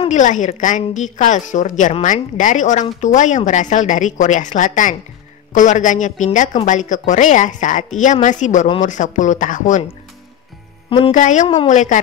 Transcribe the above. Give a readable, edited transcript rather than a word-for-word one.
Dilahirkan di Karlsruhe, Jerman dari orang tua yang berasal dari Korea Selatan. Keluarganya pindah kembali ke Korea saat ia masih berumur 10 tahun. Moon Ga-young memulai